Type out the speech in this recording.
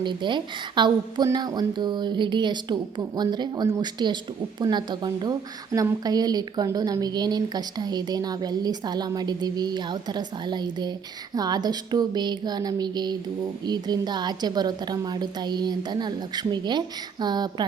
ಆ ಉಪ್ಪನ್ನು ಒಂದು ಹಿಡಿಯಷ್ಟು ಉಪ್ಪು, ಅಂದರೆ ಒಂದು ಮುಷ್ಟಿಯಷ್ಟು ಉಪ್ಪನ್ನು ತಗೊಂಡು ನಮ್ಮ ಕೈಯಲ್ಲಿ ಇಟ್ಕೊಂಡು ನಮಗೇನೇನು ಕಷ್ಟ ಇದೆ, ನಾವು ಎಲ್ಲಿ ಸಾಲ ಮಾಡಿದ್ದೀವಿ, ಯಾವ ಥರ ಸಾಲ ಇದೆ, ಆದಷ್ಟು ಬೇಗ ನಮಗೆ ಇದರಿಂದ ಆಚೆ ಬರೋ ಥರ ಮಾಡು ತಾಯಿ ಅಂತ ನಾನು ಲಕ್ಷ್ಮಿಗೆ.